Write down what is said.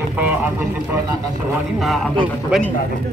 Agus Dipo nak kasut wanita, ambil kasut Bani. Wanita.